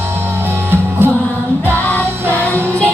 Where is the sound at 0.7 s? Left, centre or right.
Right.